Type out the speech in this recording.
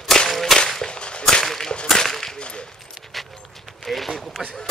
Pinalo ko na po ng trigger. Eh, hindi ko pa.